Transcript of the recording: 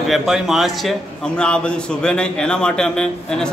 વેપારી માણસ છે, હમણાં આ બધું શોભે નહીં, એના માટે અમે એને.